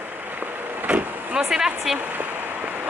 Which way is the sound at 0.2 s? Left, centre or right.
Right.